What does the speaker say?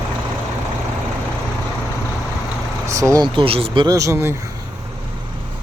Салон теж збережений.